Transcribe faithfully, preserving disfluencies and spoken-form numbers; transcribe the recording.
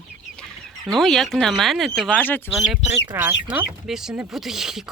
Ну, як на мене, то важать вони прекрасно. Більше не буду їх.